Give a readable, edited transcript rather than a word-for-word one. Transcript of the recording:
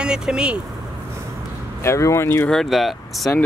Send it to me. Everyone, you heard that. Send